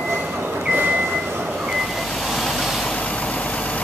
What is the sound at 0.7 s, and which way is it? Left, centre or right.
Vehicle, right.